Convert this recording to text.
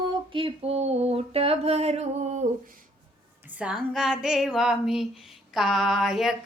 की पोट भरू? सांगा देवा मी काय.